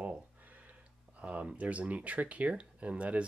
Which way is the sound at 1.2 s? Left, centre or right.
Right.